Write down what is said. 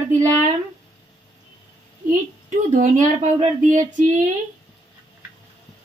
দিলাম, একটু ধনিয়ার পাউডার দিয়েছি।